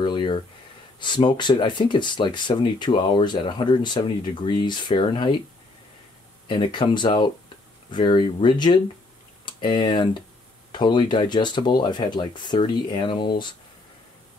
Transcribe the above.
Earlier, smokes it, I think it's like 72 hours at 170 degrees Fahrenheit, and it comes out very rigid and totally digestible. I've had like 30 animals.